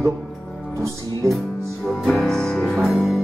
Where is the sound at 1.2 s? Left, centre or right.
Right.